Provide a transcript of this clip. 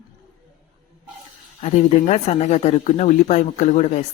అదేవిధంగా సన్నగా తరుక్కున్న ఉల్లిపాయ ముక్కలు కూడా వేస్తాను.